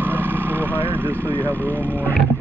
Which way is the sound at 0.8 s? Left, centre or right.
Right.